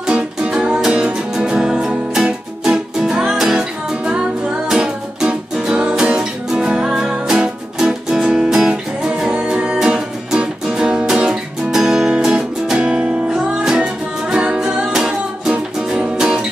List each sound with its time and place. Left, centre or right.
0.0 s music: centre
14.9 s music: centre